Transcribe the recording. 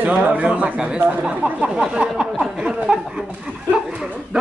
Abrieron la cabeza.